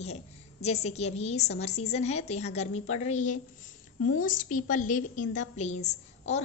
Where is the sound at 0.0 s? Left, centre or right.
Left.